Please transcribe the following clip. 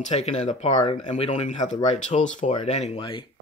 Taking it apart, and we don't even have the right tools for it anyway.